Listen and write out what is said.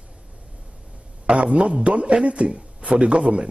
I have not done anything for the government.